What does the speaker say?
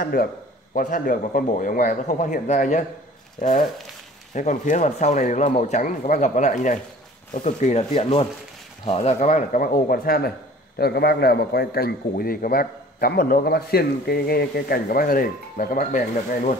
Được, quan sát được, và con bổi ở ngoài nó không phát hiện ra nhé. Đấy. Thế còn phía mặt sau này nó là màu trắng, các bác gập nó lại như này, nó cực kỳ là tiện luôn. Hở ra các bác là các bác ô quan sát này. Thế là các bác nào mà có cành củi gì các bác cắm vào nó, các bác xiên cái cành các bác ra đây là các bác bèn được ngay luôn.